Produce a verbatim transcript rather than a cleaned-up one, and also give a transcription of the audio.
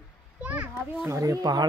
और ये पहाड़।